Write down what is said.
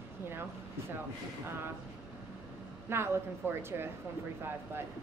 you know? So, not looking forward to a 145, but.